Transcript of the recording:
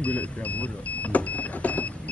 Golek jamur kok.